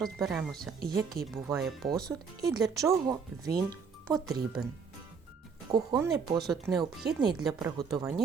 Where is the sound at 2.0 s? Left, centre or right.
Centre.